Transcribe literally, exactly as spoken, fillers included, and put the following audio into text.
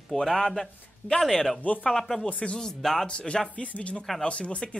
Temporada. Galera, vou falar pra vocês os dados, eu já fiz vídeo no canal, se você quiser.